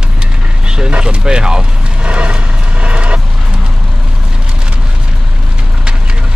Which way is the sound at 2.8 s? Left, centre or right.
Right.